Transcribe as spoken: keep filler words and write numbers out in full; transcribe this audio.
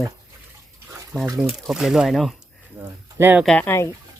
มาวันนี้ครบเรียบร้อยเนาะ แล้วก็ไอ้